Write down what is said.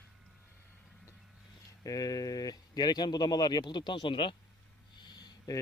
Gereken budamalar yapıldıktan sonra.